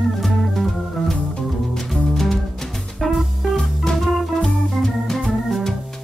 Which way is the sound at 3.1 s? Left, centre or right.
Centre.